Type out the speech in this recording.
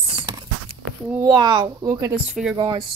Wow, look at this figure, guys.